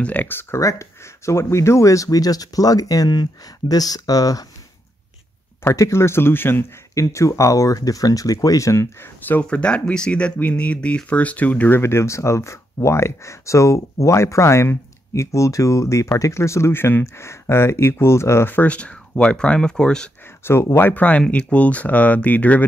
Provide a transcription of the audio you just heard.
X, correct? So what we do is we just plug in this particular solution into our differential equation. So for that, we see that we need the first two derivatives of y. So y prime equal to the particular solution equals first y prime, of course. So y prime equals the derivative.